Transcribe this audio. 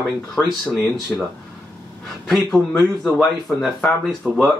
Increasingly insular. People moved away from their families for work.